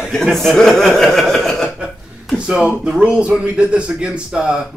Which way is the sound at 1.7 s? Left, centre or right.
Centre.